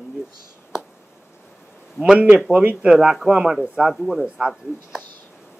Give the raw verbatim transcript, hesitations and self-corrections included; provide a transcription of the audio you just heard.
મંદિર છે. મનને પવિત્ર રાખવા માટે સાધુ અને સાધ્વી છે.